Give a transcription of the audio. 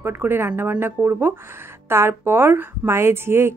করে রান্নাবান্না করব, তারপর মায়ে ঝিয়ে।